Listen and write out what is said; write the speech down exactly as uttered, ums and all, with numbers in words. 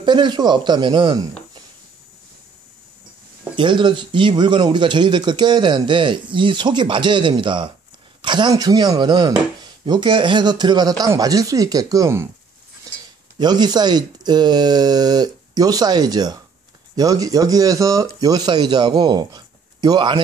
빼낼 수가 없다면은 예를 들어 이 물건을 우리가 저희들 걸 깨야 되는데 이 속이 맞아야 됩니다. 가장 중요한 거는 이렇게 해서 들어가서 딱 맞을 수 있게끔 여기 사이즈, 에, 요 사이즈, 여기, 여기에서 요 사이즈하고 요 안에.